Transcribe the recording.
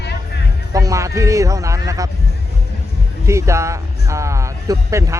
ต้องมาที่นี่เท่านั้นนะครับ ที่จะ จุดเป็นทาง